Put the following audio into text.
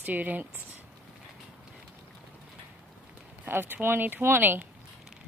Students of 2020.